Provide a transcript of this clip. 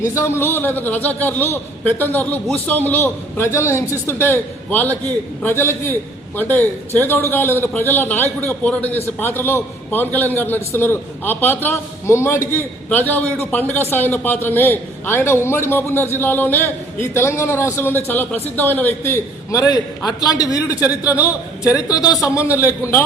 నిజాంలు లేదా రజాకారులు, పెత్తందారులు, భూస్వాములు ప్రజలను హింసిస్తుంటే వాళ్ళకి ప్రజలకి అంటే చేదోడుగా లేదంటే ప్రజల నాయకుడిగా పోరాటం చేసే పాత్రలో పవన్ కళ్యాణ్ గారు నటిస్తున్నారు. ఆ పాత్ర ముమ్మాటికి ప్రజావీరుడు పండుగ సాయన్న పాత్రనే. ఆయన ఉమ్మడి మహబూబ్నగర్ జిల్లాలోనే, ఈ తెలంగాణ రాష్ట్రంలోనే చాలా ప్రసిద్ధమైన వ్యక్తి. మరి అట్లాంటి వీరుడి చరిత్రను చరిత్రతో సంబంధం లేకుండా.